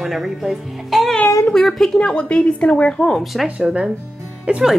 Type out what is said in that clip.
Whenever he plays. And we were picking out what baby's gonna wear home. Should I show them? It's really